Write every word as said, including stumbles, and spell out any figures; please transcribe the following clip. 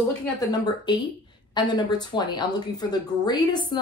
Looking at the number eight and the number twenty, I'm looking for the greatest number.